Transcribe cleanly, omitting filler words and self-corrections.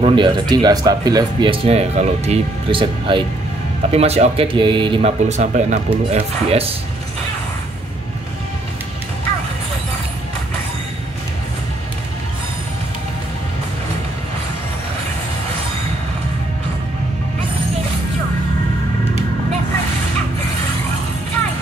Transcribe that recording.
Ya, jadi nggak stabil FPS-nya ya kalau di preset high. Tapi masih oke di 50-60 FPS.